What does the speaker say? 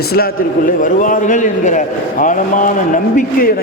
இஸ்லாத்திற்குள்ளே வருவார்கள் என்கிற ஆழமான நம்பிக்கை.